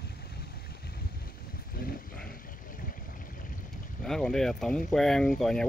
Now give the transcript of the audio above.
Đó, còn đây là tổng quan tòa nhà.